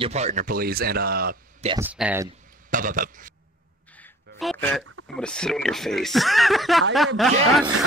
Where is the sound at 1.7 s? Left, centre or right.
Centre.